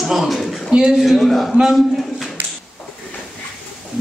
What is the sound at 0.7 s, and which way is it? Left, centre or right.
Speech, centre.